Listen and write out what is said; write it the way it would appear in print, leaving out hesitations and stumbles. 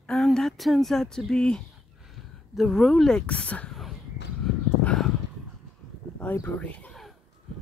And that turns out to be the Rolex Library.